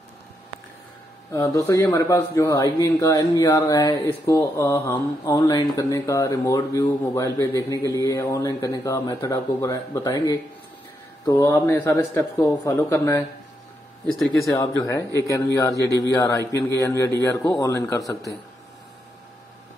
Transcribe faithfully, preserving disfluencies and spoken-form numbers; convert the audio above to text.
दोस्तों ये हमारे पास जो हाइकविजन का N we are है, इसको हम ऑनलाइन करने का remote view mobile पे देखने के लिए ऑनलाइन करने का मेथड आपको बताएंगे। तो आपने सारे स्टेप्स को फॉलो करना है। इस तरीके से आप जो है एक N we are या D we are Hikvision के N we are D we are को ऑनलाइन कर सकते हैं।